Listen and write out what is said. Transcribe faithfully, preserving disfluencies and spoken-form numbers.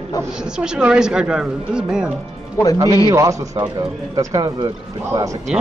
Oh, switch to a race car driver. This man. What a I mean, he lost with Falco. That's kind of the, the classic. Yeah.